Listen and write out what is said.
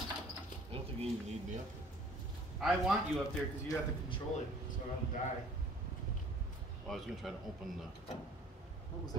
I don't think you even need me up here. I want you up there because you have to control it so I don't die. Well, I was going to try to open the. What was